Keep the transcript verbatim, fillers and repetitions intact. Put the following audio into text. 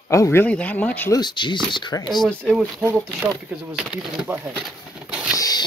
Oh, really? That much loose? Jesus Christ. It was it was pulled off the shelf because it was Beavis and Butthead.